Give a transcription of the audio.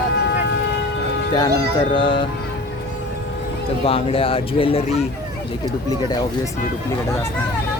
त्यानंतर ते बांगड्या, ज्वेलरी, जे की डुप्लिकेट आहे, ऑब्विसली डुप्लिकेटच असणार.